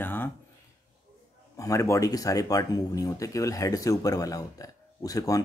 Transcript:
जहाँ हमारे बॉडी के सारे पार्ट मूव नहीं होते, केवल हेड से ऊपर वाला होता है, उसे कौन